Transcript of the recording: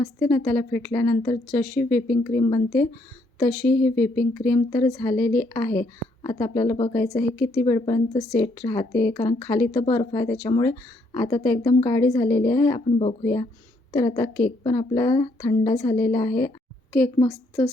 असते ना, त्याला फेटल्यानंतर जशी व्हिपिंग क्रीम बनते तशी ही व्हिपिंग क्रीम तर झालेली आहे. आता आपल्याला बघायचं आहे किती वेळपर्यंत सेट राहते, कारण खाली तर बर्फ आहे, त्याच्यामुळे आता ते एकदम गाढी झालेली आहे. आपण बघूया. तर आता केक पण आपला थंड झालेला आहे. केक मस्त.